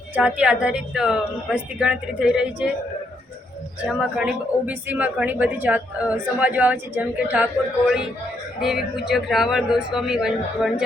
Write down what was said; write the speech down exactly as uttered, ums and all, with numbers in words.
જાતિ આધારિત અ, વસ્તી ગણતરી થઈ રહી છે, જેમાં ઘણી ઓબીસીમાં ઘણી બધી જાત અ, સમાજો આવે છે, જેમ કે ઠાકોર, કોળી, દેવી પૂજક, રાવળ, ગોસ્વામી, વણ- વણઝારા.